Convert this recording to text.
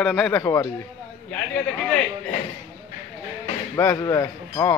ନାଇଁ ଦେଖବାର୍ ଯେ। ବେସ୍, ବେସ୍, ହଁ।